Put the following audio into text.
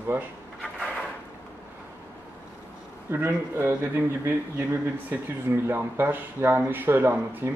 Var. Ürün dediğim gibi 20.800 mAh. Yani şöyle anlatayım.